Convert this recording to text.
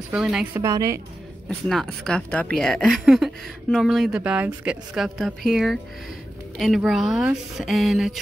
What's really nice about it, it's not scuffed up yet. Normally the bags get scuffed up here in Ross and.